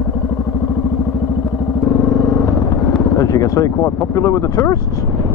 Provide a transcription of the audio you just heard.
As you can see, quite popular with the tourists.